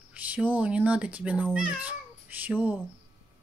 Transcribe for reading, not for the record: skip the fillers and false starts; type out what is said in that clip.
Все, не надо тебе на улицу. Все.